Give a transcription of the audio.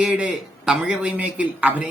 Tamil റീമേക്കിൽ.